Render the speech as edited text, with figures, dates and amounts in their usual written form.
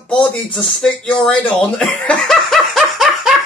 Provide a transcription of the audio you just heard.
Body to stick your head on.